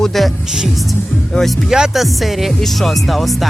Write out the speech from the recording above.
Буде 6. І ось п'ята серія і шоста остання.